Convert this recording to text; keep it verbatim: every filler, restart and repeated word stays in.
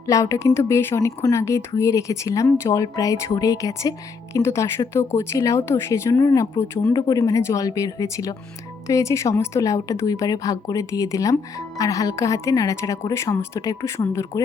লাউটা কিন্তু বেশ অনেকক্ষণ আগেই ধুয়ে রেখেছিলাম, জল প্রায় ঝরেই গেছে, কিন্তু তার সত্ত্বেও কচি লাউ তো সেজন্য না প্রচণ্ড পরিমাণে জল বের হয়েছিল। তো এই যে সমস্ত লাউটা দুইবারে ভাগ করে দিয়ে দিলাম আর হালকা হাতে নাড়াচাড়া করে সমস্তটা একটু সুন্দর করে।